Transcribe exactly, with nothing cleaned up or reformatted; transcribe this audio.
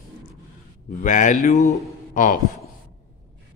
Value of.